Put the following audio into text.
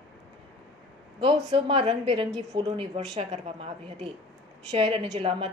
ગૌત્સવમાં રંગબેરંગી ફૂલોની વર્ષા કરવામાં આવી હતી. શહેર અને જિલ્લામાં.